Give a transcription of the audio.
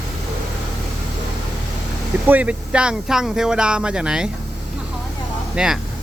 พี่ปุ้ยไปจ้างช่างเทวดามาจากไหน เนี่ย